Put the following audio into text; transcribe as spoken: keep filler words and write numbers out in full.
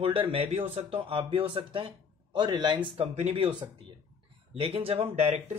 Holder मैं भी हो सकता हूँ, आप भी हो सकते हैं और रिलायंस कंपनी भी हो सकती है। लेकिन जब हम डायरेक्टर।